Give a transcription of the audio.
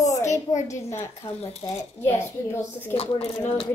Skateboard did not come with it. Yes, we built the skateboard in another video.